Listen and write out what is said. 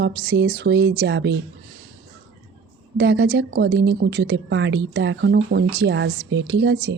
সব শেষ হয়ে যাবে। দেখা যাক কদিনে কুচোতে পারি। তা এখনও কঞ্চি আসবে, ঠিক আছে।